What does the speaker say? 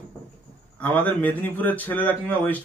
আমাদের মেদিনীপুরের ছেলেরা কিংবা ওয়েস্ট।